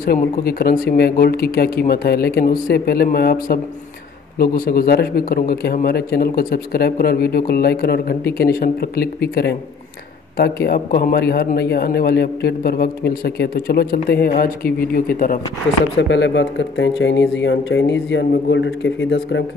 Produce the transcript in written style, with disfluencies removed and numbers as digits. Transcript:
दूसरे मुल्कों की करेंसी में गोल्ड की क्या कीमत है। लेकिन उससे पहले मैं आप सब लोगों से गुजारिश भी करूंगा कि हमारे चैनल को सब्सक्राइब करें और वीडियो को लाइक करें और घंटी के निशान पर क्लिक भी करें ताकि आपको हमारी हर नई आने वाली अपडेट पर वक्त मिल सके। तो चलो चलते हैं आज की वीडियो की तरफ। तो सबसे पहले बात करते हैं चाइनीज़ यान। चाइनीज़ यान में गोल्ड रेट के फ़ी 10 ग्राम।